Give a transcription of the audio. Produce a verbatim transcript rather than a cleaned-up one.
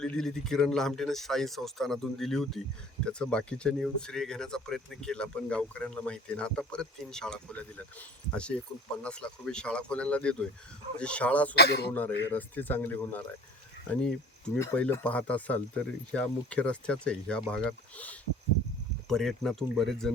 दिली ती किरण लहामटेनं साई संस्थानातून दिली होती. त्याचं बाकीच्यांनी येऊन श्रेय घेण्याचा प्रयत्न केला, पण गावकऱ्यांना माहिती आहे ना. आता परत तीन शाळा खोल्या दिल्यात. असे एकूण पन्नास लाख रुपये शाळा खोल्यांना देतोय. म्हणजे शाळा सुंदर होणार आहे, रस्ते चांगले होणार आहे. आणि तुम्ही पहिलं पाहत असाल तर ह्या मुख्य रस्त्याचं आहे, ह्या भागात पर्यटनातून बरेच जण.